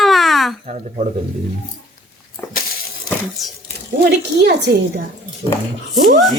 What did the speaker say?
মা। ফটো তুলবি। ও, এটা কি আছে এটা?